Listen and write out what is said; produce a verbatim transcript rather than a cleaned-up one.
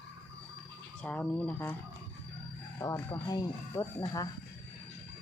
เช้านี้นะคะ ป้าออนก็ให้รดนะคะ